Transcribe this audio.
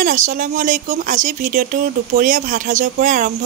আসসালামু আলাইকুম। আজি ভিডিঅ'টো দুপৰীয়া ভাত সাজৰ পৰা আৰম্ভ।